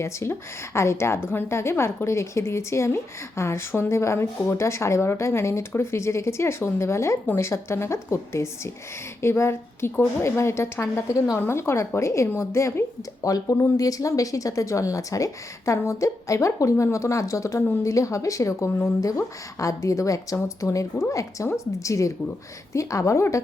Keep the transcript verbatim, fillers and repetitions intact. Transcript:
ছিল। আর এটা আধ ঘন্টা আগে বার করে রেখে দিয়েছি আমি। আর সন্ধে আমি ওটা সাড়ে বারোটায় ম্যারিনেট করে ফ্রিজে রেখেছি, আর সন্ধেবেলায় পৌনে সাতটা নাগাদ করতে এসেছি। এবার কি করব, এবার এটা ঠান্ডা থেকে নর্মাল করার পরে এর মধ্যে আমি অল্প নুন দিয়েছিলাম, বেশি যাতে জল না ছাড়ে, তার মধ্যে এবার পরিমাণ মতন আর যতটা নুন দিলে হবে সেরকম নুন দেবো। আর দিয়ে দেবো এক চামচ ধনের গুঁড়ো, এক চামচ জিরের গুঁড়ো, দিয়ে আবারও ওটা।